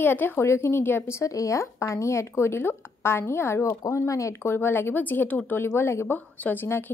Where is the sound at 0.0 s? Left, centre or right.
Left.